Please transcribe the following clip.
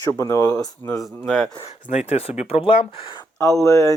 Щоб не знайти собі проблем. Але.